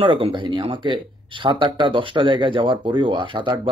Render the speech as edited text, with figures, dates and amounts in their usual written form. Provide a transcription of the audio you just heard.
অন্যরকম কাহিনী। আমাকে 7-8টা 10টা জায়গায় যাওয়ার পরেও 7-8 বার।